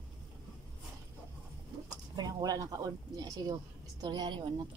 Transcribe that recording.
Parang wala nang kaon. Niya sige, istorya ni wala.